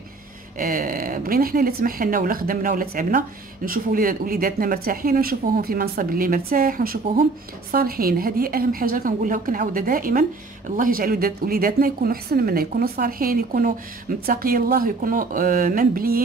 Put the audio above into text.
بغينا حنا الا تمحنا ولا خدمنا ولا تعبنا نشوفوا وليداتنا مرتاحين ونشوفوهم في منصب اللي مرتاح ونشوفوهم صالحين. هذه اهم حاجة كنقولها وكنعاودها دائما، الله يجعل وليداتنا يكونوا أحسن منا، يكونوا صالحين، يكونوا متقين الله، يكونوا منبليين.